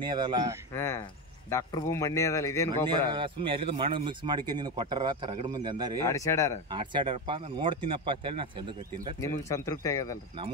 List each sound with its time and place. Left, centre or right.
0.0 s speech: centre
0.7 s speech: centre
3.1 s speech: centre
6.0 s speech: centre
6.7 s speech: centre
9.2 s speech: centre